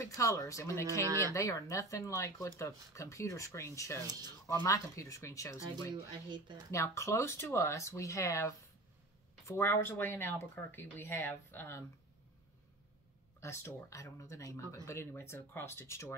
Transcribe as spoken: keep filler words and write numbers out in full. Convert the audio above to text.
Colors, and when they came in, they are nothing like what the computer screen shows, or my computer screen shows anyway. I do. I hate that. Now, close to us, we have four hours away in Albuquerque, we have um, a store. I don't know the name of it, but anyway, it's a cross-stitch store.